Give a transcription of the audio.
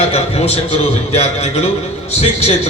ಪೋಷಕರು, ವಿದ್ಯಾರ್ಥಿಗಳು ಶ್ರೀ ಕ್ಷೇತ್ರ.